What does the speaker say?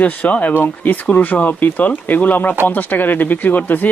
নিজস্ব এবং স্ক্রু সহ পিতল, এগুলো আমরা 50 টাকা রেটে বিক্রি করতেছি।